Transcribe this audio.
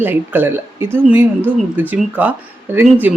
Light கலரில். இதுவுமே வந்து உங்களுக்கு ஜிம்கா ரிங்.